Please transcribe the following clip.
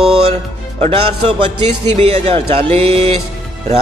1825થી 2040.